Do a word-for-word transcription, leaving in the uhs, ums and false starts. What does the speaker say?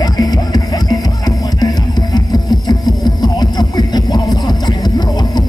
มียศใหญ่ไม่มีลำดับเมื่อได้รับเวลาทุกทุกทุกตอนจะมีแต่ความสะใจระวังตัว